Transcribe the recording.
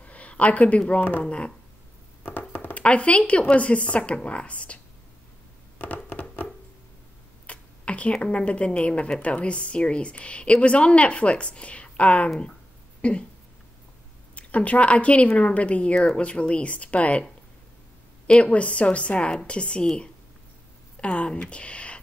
I could be wrong on that. I think it was his second last. I can't remember the name of it though, his series. It was on Netflix. I can't even remember the year it was released, but it was so sad to see.